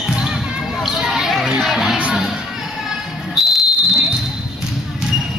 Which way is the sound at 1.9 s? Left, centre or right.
Centre.